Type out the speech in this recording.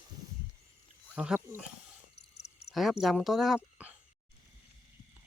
เอาครับ ไปครับยามมันโต๊ะนะครับ